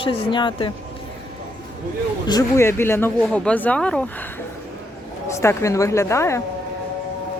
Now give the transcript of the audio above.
Щось зняти. Живу я біля нового базару. Ось так він виглядає.